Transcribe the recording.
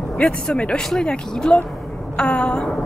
Věci, co mi došly, nějaké jídlo a